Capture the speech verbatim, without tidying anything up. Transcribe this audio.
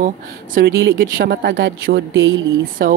So dili gyud siya matagad jud daily. So.